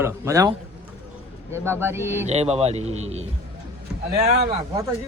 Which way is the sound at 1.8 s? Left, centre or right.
Centre.